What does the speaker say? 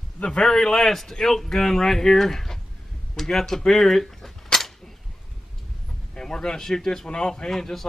The very last elk gun right here, we got the Barrett, and we're gonna shoot this one offhand just